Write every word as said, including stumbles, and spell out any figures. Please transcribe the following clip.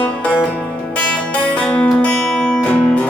(no speech)